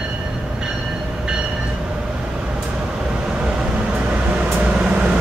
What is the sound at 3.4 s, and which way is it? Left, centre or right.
Vehicle, centre.